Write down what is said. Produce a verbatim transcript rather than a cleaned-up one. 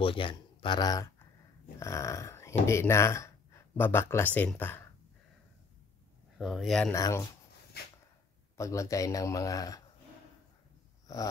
Niyan para uh, hindi na babaklasin pa. So yan ang paglagay ng mga.